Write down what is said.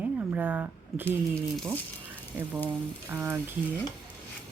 আমরা ঘি নিয়ে নিব এবং ঘিয়ে।